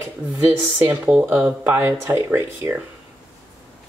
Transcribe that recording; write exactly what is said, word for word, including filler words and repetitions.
This sample of biotite right here.